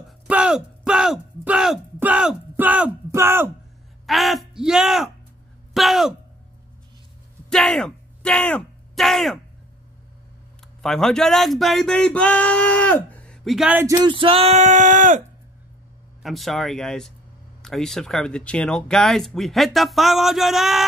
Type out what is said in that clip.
Boom, boom, boom, boom, boom, boom. F yeah. Boom. Damn, damn, damn. 500X, baby, boom. We got a juicer. I'm sorry, guys. Are you subscribed to the channel? Guys, we hit the 500X.